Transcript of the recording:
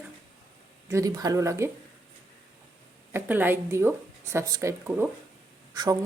যদি ভালো লাগে একটা লাইক দিও, সাবস্ক্রাইব করো। সঙ্গে।